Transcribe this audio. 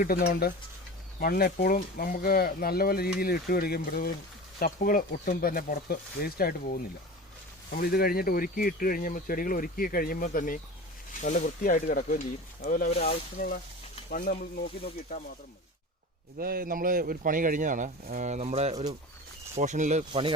കിട്ടുന്നതുകൊണ്ട് മണ്ണ് എപ്പോഴും നമുക്ക് നല്ലപോലെ രീതിയിൽ ഇട്ട് കൊടുക്കുമ്പോൾ ചപ്പുകൾ ഒട്ടും തന്നെ പുറത്ത് വേസ്റ്റായിട്ട് പോകുന്നില്ല. നമ്മളിത് കഴിഞ്ഞിട്ട് ഒരുക്കി ഇട്ട് കഴിയുമ്പോൾ, ചെടികൾ ഒരുക്കി കഴിയുമ്പോൾ തന്നെ നല്ല വൃത്തിയായിട്ട് കിടക്കുകയും ചെയ്യും. അതുപോലെ അവർ ആവശ്യത്തിനുള്ള മണ്ണ് നമ്മൾ നോക്കി നോക്കി ഇട്ടാൽ മാത്രം മതി. ഇത് നമ്മൾ ഒരു പണി കഴിഞ്ഞതാണ്. നമ്മുടെ ഒരു പോർഷനിൽ പണി.